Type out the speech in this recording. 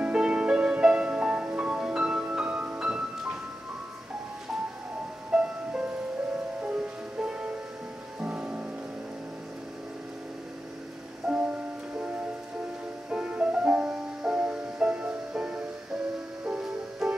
(no speech)